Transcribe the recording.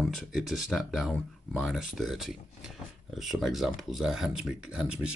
Want it to step down minus 30. There's some examples there, hence me